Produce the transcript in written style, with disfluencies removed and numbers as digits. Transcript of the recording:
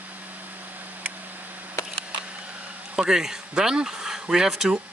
Okay, then we have to